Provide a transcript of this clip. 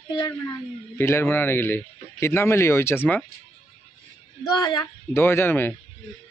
Pillar बनाने के लिए। पिलर बनाने के लिए। कितना में लियो ये चश्मा? 2000। 2000 में।